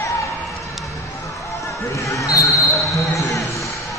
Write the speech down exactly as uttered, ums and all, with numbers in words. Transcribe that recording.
It is a reminder to all coaches.